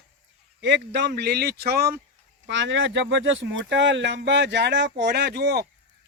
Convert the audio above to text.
એકદમ લીલીછમ, પાંદડા જબરજસ્ત મોટા, લાંબા, જાડા, પહોળા. જુઓ.